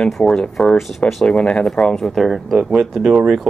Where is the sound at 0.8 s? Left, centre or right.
Centre.